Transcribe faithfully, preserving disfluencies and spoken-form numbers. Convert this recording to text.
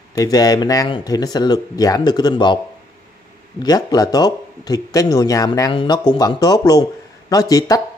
Thì về mình ăn thì nó sẽ được giảm được cái tinh bột rất là tốt. Thì cái người nhà mình ăn nó cũng vẫn tốt luôn. Nó chỉ tách.